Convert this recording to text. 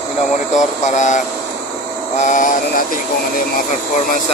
Minomonitor para ano natin kung ano yung mga performance.